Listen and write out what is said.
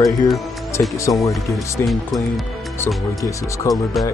Right here, take it somewhere to get it steam clean so it gets its color back.